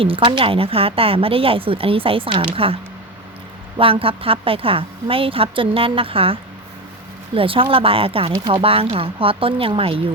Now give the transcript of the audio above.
หินก้อนใหญ่นะคะ แต่ไม่ได้ใหญ่สุดอันนี้ไซส์3ค่ะ วางทับๆไปค่ะ ไม่ทับจนแน่นนะคะ เหลือช่องระบายอากาศให้เขาบ้างค่ะ เพราะต้นยังใหม่อยู่